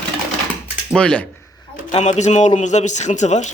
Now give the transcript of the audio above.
Böyle. Ama bizim oğlumuzda bir sıkıntı var.